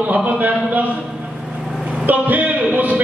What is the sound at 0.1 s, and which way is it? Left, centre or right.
Speech, right.